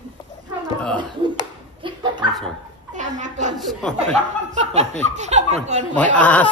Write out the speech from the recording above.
Oh, sorry. ถ้ามาก่อนถูกหวย Sorry. My ass.